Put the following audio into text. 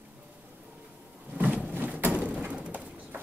(no speech)